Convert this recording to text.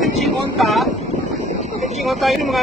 Kencing onta. Kencing onta ini.